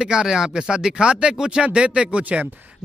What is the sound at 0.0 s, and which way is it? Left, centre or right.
Speech, right.